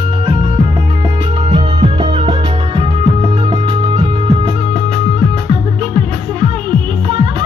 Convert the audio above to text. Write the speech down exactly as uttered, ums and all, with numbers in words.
अब के बरस।